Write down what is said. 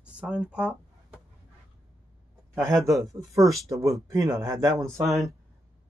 Signed pop. I had the first with Peanut. I had that one signed.